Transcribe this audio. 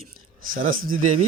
Saraswatidevi.